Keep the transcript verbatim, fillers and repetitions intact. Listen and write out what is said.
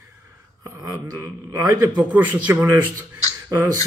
Ajde, pokušat ćemo nešto.